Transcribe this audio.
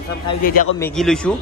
খাই উঠি এতিয়া আকৌ মেগী লৈছোঁ।